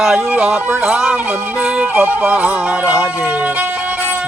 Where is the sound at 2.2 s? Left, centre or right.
Right.